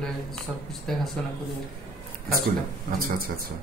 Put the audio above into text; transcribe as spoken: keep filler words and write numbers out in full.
সব কিছু দেখাশোনা করি আর কি। স্কুলে? আচ্ছা আচ্ছা আচ্ছা।